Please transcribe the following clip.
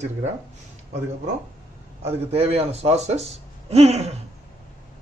வச்சிருக்கிறேன். அதுக்கப்புறம் அதுக்கு தேவையான சாசஸ்.